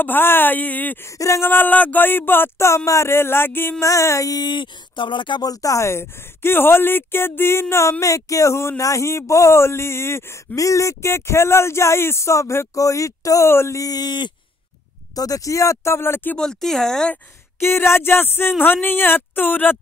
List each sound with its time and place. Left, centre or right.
0.0 s speech: left
1.0 s speech: left
1.4 s speech: left
2.6 s speech: left
3.8 s speech: left
5.4 s speech: left
8.0 s speech: left
10.5 s speech: left
13.5 s speech: left
13.7 s speech: left
15.1 s speech: left
16.3 s speech: centre
17.6 s speech: left